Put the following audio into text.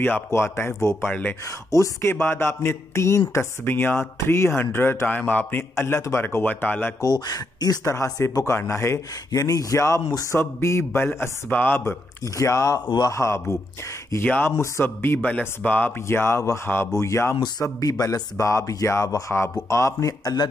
आपको आता है वो पढ़ लें। उसके बाद आपने 3 तस्बीहां 300 टाइम आपने अल्लाह तबारक व तआला को इस तरह से पुकारना है, यानी या मुसब्बिबल असबाब या वहाबू, या मुसब्बिबल असबाब या वहाबू, या मुसब्बिबल असबाब या वहाबू। आपने अल्लाह।